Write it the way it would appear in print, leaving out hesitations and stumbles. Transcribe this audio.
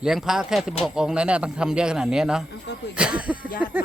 เลี้ยงพระแค่16องค์นะเนี่ยต้องทำเยอะขนาดนี้เนาะ ก็คือญาติญาติ